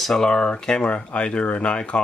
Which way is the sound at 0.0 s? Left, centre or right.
Centre.